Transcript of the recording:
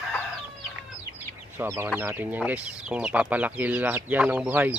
So abangan natin yan guys kung mapapalaki lahat yan ng buhay.